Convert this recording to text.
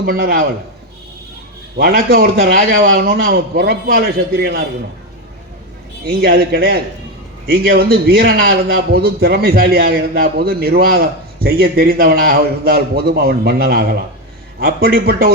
மன்னர் ஆகலை. வடக்க ஒருத்தர் ராஜாவாகணும்னு அவன் பிறப்பால சத்திரியனாக இருக்கணும். இங்கே அது கிடையாது. இங்கே வந்து வீரனாக இருந்தால் போதும், திறமைசாலியாக இருந்தால் போதும், நிர்வாகம் செய்ய தெரிந்தவனாக இருந்தால் போதும், அவன் மன்னனாகலாம். அப்படிப்பட்ட.